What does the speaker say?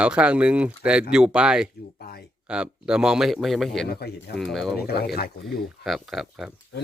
าวข้างหนึ่งแต่อยู่ปลาย อยู่ปลาย ครับ แต่มองไม่เห็น ไม่ค่อยเห็นครับ อืม ตอนนี้กำลังถ่ายขนอยู่ ครับครับครับ